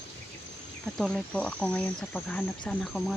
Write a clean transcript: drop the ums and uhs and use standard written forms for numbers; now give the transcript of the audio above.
Patuloy po ako ngayon sa paghahanap sa anak ko, mga.